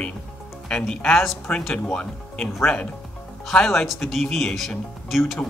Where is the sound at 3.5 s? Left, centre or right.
Centre.